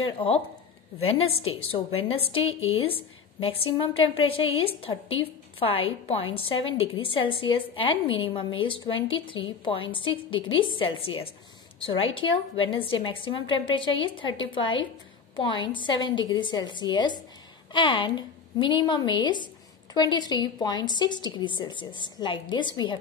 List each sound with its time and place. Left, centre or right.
1.0 s a woman's voice: left